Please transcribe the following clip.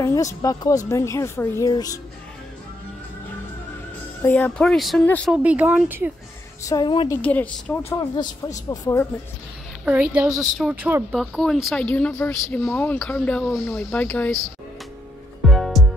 And this buckle has been here for years. But yeah, pretty soon this will be gone too. So I wanted to get a store tour of this place before it. Alright, that was a store tour of Buckle inside University Mall in Carbondale, Illinois. Bye, guys.